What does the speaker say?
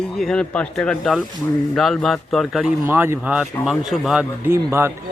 এই যে এখানে 5 টাকার ডাল ভাত তরকারি, মাছ ভাত, মাংস ভাত, ডিম ভাত।